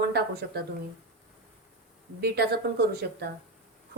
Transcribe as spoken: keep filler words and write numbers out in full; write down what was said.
टाकू शकता तुम्ही, बीटाचं पण करू शकता.